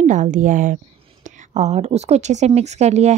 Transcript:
डाल दिया है और उसको अच्छे से मिक्स कर लिया।